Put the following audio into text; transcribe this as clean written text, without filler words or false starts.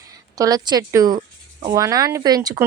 తులసి చెట్టు వనాన్ని పెంచుకు.